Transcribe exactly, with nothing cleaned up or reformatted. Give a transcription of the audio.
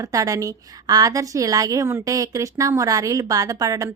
మారతాడని. ఆదర్శ్ ఇలాగే ఉంటే కృష్ణ మురారీలు బాధపడడం.